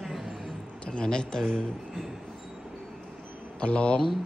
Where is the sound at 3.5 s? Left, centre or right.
Left.